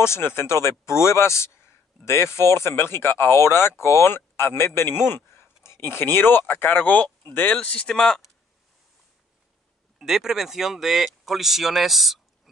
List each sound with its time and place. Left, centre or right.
0.0 s speech: left
0.7 s speech: left
7.9 s speech: centre
9.9 s speech: centre